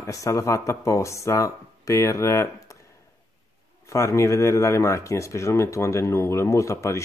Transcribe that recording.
È stata fatta apposta per farmi vedere dalle macchine, specialmente quando è nuvolo, è molto appariscente.